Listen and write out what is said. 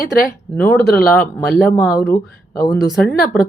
ಸ್ನೇಹಿತರೆ, ನೋಡಿದ್ರಲ್ಲ, ಮಲ್ಲಮ್ಮ ಅವರು ಒಂದು ಸಣ್ಣ.